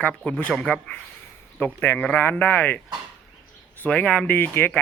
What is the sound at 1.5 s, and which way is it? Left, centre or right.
Speech, left.